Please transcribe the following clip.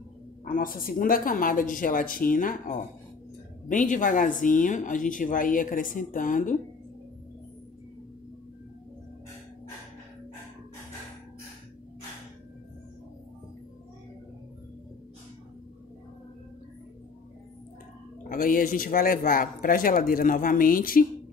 A nossa segunda camada de gelatina, ó. Bem devagarzinho, a gente vai ir acrescentando. Aí a gente vai levar pra geladeira novamente.